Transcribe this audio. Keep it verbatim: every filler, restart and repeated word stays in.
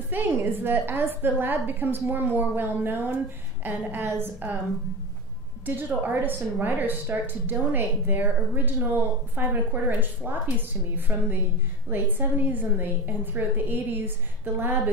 Thing is that as the lab becomes more and more well known, and as um, digital artists and writers start to donate their original five and a quarter inch floppies to me from the late seventies and the and throughout the eighties, the lab